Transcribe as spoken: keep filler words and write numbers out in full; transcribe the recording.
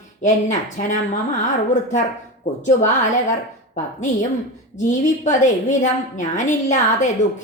എന്നച്ഛനമ്മമാർ വൃദ്ധർ കൊച്ചുബാലകർ പത്നിയും ജീവിപ്പതെവ്വിധം ഞാനില്ലാതെ ദുഃഖ.